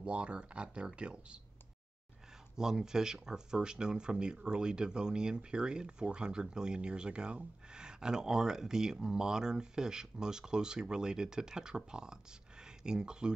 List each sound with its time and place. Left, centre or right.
0.0 s speech: right
2.5 s speech: centre